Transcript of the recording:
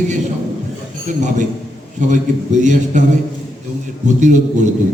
থেকে সচেতনভাবে সবাইকে বেরিয়ে আসতে হবে এবং এর প্রতিরোধ গড়ে তুলতে।